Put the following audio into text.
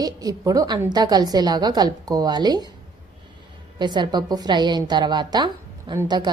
ఇప్పుడు అంతా కలిసేలాగా కలుపుకోవాలి. పెసరపప్పు ఫ్రై అయిన తర్వాత అంతా.